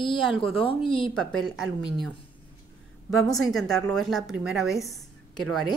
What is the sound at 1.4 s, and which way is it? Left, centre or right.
Speech, centre.